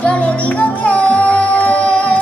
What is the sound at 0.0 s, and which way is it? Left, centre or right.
Music, left.